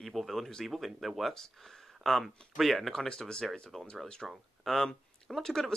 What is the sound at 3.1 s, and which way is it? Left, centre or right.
Speech, centre.